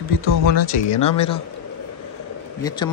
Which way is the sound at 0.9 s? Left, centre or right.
Centre.